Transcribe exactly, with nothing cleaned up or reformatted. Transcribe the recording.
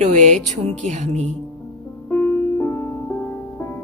의 존귀함이.